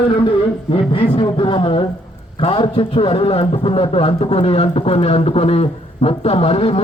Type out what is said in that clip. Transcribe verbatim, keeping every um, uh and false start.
నుండి ఈ బీసీ ఉద్యమము కార్చిచ్చు అడవిలో అంటుకున్నట్టు అంటుకొని అంటుకొని అంటుకొని మొత్తం అడవి.